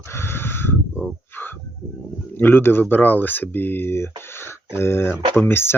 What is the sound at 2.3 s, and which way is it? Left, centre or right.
Speech, left.